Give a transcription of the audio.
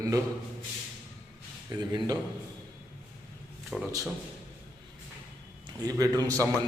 Window, ఇది window చూడొచ్చు. ఈ బెడ్రూమ్ సంబంధించి.